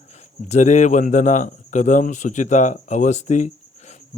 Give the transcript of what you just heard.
Jare Vandana, Kadam Suchita Awasthi.